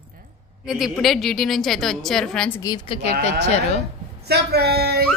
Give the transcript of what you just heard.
ఇది ఇప్పుడే డ్యూటీ నుంచి అయితే వచ్చారు ఫ్రెండ్స్. గీతకి కేక్ తెచ్చారు. సర్ప్రైజ్.